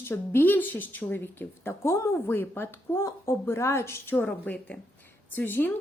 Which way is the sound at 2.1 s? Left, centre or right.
Left.